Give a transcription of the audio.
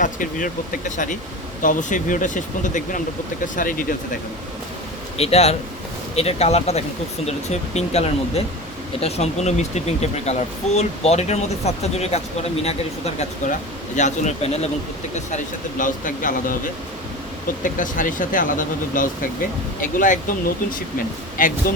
আজকের ভিডিওর প্রত্যেকটা শাড়ি। তো অবশ্যই ভিডিওটা শেষ পর্যন্ত দেখবেন, আমরা প্রত্যেকটা শাড়ি ডিটেলসে দেখাবো। এটার কালারটা দেখেন খুব সুন্দর, হচ্ছে পিঙ্ক কালারের মধ্যে। এটা সম্পূর্ণ মিষ্টি পিঙ্ক টাইপের কালার, ফুল বডিটার মধ্যে সাচ্চা জুড়ে কাজ করা, মিনাকারি সুতার কাজ করা। এই যে আঁচলের প্যানেল, এবং প্রত্যেকটা শাড়ির সাথে ব্লাউজ থাকবে আলাদাভাবে, প্রত্যেকটা শাড়ির সাথে আলাদাভাবে ব্লাউজ থাকবে। এগুলো একদম নতুন শিপমেন্ট, একদম।